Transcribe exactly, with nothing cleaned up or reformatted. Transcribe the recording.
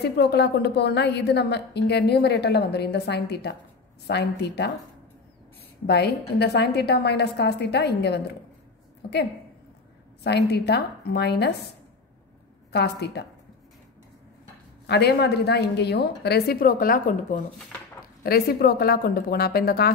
ரெசிப்ரோக்கலாக கொண்டு போகணும்னா இது நம்ம இங்கே நியூமரேட்டரில் வந்துடும். இந்த sine theta sine theta by இந்த sine theta minus cos theta இங்கே வந்துடும். Okay, sine theta minus cos theta. அதே மாதிரி தான் இங்கேயும் ரெசிப்ரோக்கலாக கொண்டு போகணும். ரெசிப்ரோக்கலாக கொண்டு போகணும். அப்போ இந்த காஸ்.